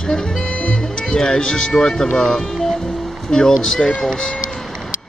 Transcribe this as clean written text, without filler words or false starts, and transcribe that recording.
Yeah, he's just north of the old Staples.